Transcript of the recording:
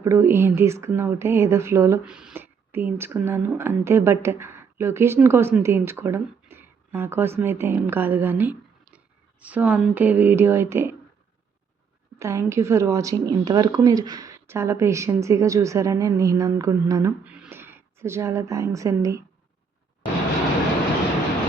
ఇప్పుడు ఏం తీసుకున్నా ఒకటే, ఏదో ఫ్లోలో తీయించుకున్నాను అంతే. బట్ లొకేషన్ కోసం తీయించుకోవడం, నా కోసం అయితే ఏం కాదు కానీ. సో అంతే వీడియో అయితే. Thank you for watching. ఇంతవరకు మీరు చాలా పేషెన్సీగా చూసారని నేను అనుకుంటున్నాను. సో చాలా thanks అండి.